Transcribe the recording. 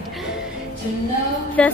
The